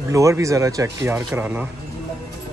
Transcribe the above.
Blower भी ज़रा check यार कराना।